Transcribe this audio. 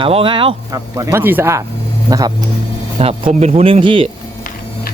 ว่าง่ายเอา ครับกวาดใน มันที่สะอาดนะครับ ผมเป็นผู้หนึงที่